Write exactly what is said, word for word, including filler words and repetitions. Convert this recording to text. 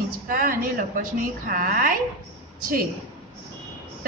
હિંચકા અને લપસણી ખાય છે.